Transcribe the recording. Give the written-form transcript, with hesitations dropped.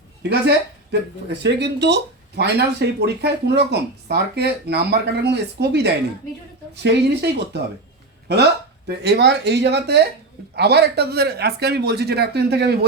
ঠিক আছে? তো সে কিন্তু ফাইনাল সেই পরীক্ষায় কোনো রকম স্যারকে নাম্বার কাটার কোনো স্কোপই দেয়নি। সেই জিনিসটাই করতে হবে। হলো তো? এবার এই জায়গাতে আবার একটা তোদের আজকে আমি বলছি, যেটা এতদিন থেকে আমি।